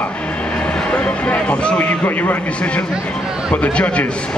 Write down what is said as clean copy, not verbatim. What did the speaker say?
I'm sure you've got your own decision, but the judges